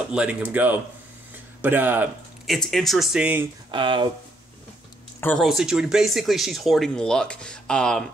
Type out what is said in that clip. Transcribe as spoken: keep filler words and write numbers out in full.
Letting him go. But uh, it's interesting. Uh, her whole situation. Basically, she's hoarding luck. Um,